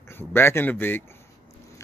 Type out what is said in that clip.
Back in the Vic.